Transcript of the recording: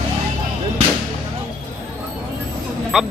अब।